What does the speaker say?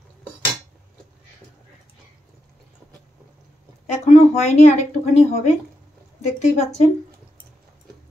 এখনও হয়নি, আর একটুখানি হবে, দেখতেই পাচ্ছেন।